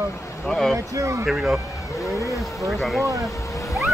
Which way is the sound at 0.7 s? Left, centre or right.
Right.